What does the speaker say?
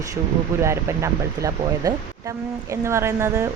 ഗുരുവായൂരപ്പന്റെ അമ്പലത്തിലാണ് പോയത്. എന്ന് പറയുന്നത്.